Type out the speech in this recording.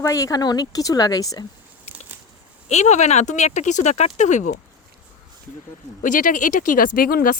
ভাই এখানে অনেক কিছু লাগাইছে। এইভাবে না, তুমি একটা কিছু দা কাটতে হইব। ওই যে এটা কি গাছ? বেগুন গাছ।